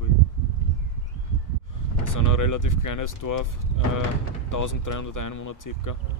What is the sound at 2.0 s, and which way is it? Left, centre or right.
Speech, left.